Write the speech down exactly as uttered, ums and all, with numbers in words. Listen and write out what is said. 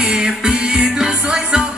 ปีดูสวยโส